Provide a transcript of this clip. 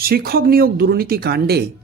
শিক্ষক নিয়োগ দুর্নীতি কাণ্ডে।